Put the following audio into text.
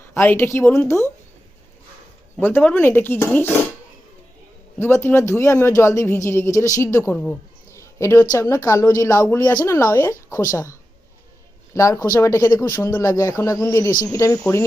আর এটা কি বলুন তো, বলতে পারবেন এটা কি জিনিস? দুবার তিনবার ধুয়ে আমি আবার জল দিয়ে ভিজিয়ে রেখেছি, এটা সিদ্ধ করব। এটা হচ্ছে আপনার কালো যে লাউগুলি আছে না, লাউয়ের খোসা, লাউয়ের খোসা বাটা খেতে খুব সুন্দর লাগে। এখন দিয়ে রেসিপিটা আমি করিনি।